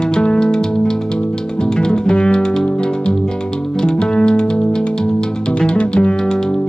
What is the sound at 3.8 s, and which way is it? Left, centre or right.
Music, centre.